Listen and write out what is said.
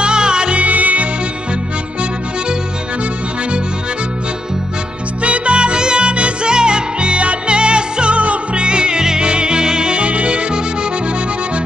Mari. Sti taliani sempri hannu a suffriri.